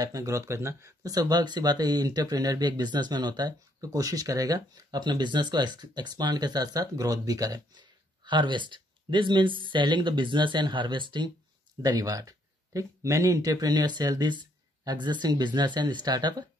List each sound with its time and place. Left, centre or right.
0.0 s speech: right
11.8 s speech: right